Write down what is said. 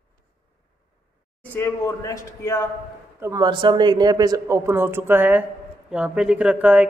Save और next किया तब हमारे सामने एक नया पेज ओपन हो चुका है। यहाँ पे लिख रखा है।